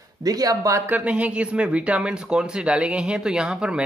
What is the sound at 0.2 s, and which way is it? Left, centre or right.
Speech, right.